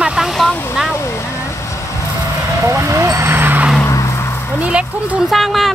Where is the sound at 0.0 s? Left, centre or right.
Centre.